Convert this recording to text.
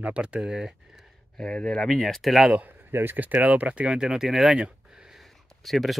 Una parte de la viña, este lado, ya veis que este lado prácticamente no tiene daño. Siempre es